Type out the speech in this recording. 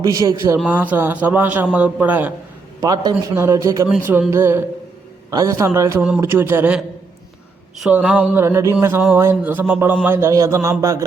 அபிஷேக் சர்மா, சபாஷ் அகமது உட்பட part time ஸ்பின்னரை வச்சு கமின்ஸ் வந்து ராஜஸ்தான் ராயல்ஸை வந்து முடிச்சு வச்சார். ஸோ அதனால் வந்து ரெண்டு டீமுமே சமபலம் வாய்ந்த அணியாக தான் நான் பார்க்குறேன்.